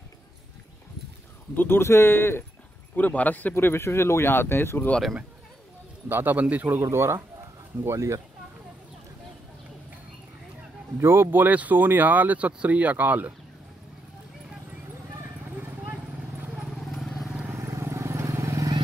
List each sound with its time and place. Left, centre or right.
1.5 s speech: left
3.0 s speech: left
3.5 s speech: left
6.0 s speech: right
6.8 s speech: right
11.0 s speech: right
15.5 s vehicle: right
16.4 s vehicle: centre
16.7 s vehicle: centre
17.6 s vehicle: right